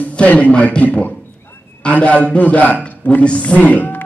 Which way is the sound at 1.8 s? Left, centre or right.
Left.